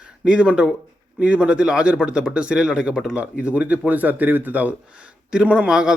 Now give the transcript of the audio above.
நீதிமன்றத்தில் ஆஜர்படுத்தப்பட்டு சிறையில் அடைக்கப்பட்டுள்ளார். இது குறித்து போலீசார் தெரிவித்ததாவது: திருமணம் ஆகாத.